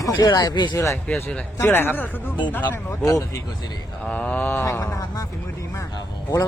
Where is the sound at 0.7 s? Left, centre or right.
Left.